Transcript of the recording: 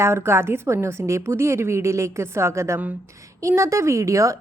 എല്ലാവർക്കും ആദീസ് പൊന്നൂസിന്റെ പുതിയൊരു വീഡിയോയിലേക്ക് സ്വാഗതം. ഇന്നത്തെ വീഡിയോ